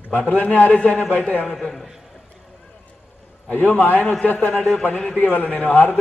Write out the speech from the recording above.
బట్టలన్నీ ఆరేసానే బయట ఏమైపోయింది? అయ్యో మా ఆయన వచ్చేస్తానంటే 12ంటికి వెళ్ళ నేను హారతి.